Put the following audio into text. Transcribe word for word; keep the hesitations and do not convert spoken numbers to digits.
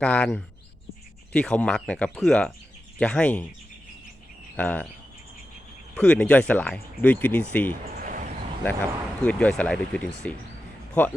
การ ที่เขาหมักเนี่ยก็เพื่อจะให้ พืชเนี่ยย่อยสลายโดยจุลินทรีย์ นะครับ พืชย่อยสลายโดยจุลินทรีย์เพราะ